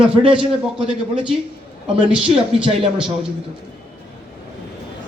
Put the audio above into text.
ফেডারেশনের পক্ষ থেকে বলেছি, আমরা নিশ্চয়ই আপনি চাইলে আমরা সহযোগিতা করব।